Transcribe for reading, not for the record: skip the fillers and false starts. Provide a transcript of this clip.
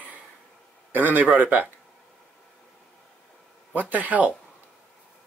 And then they brought it back. What the hell?